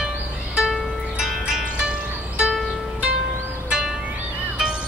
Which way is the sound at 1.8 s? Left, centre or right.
Centre.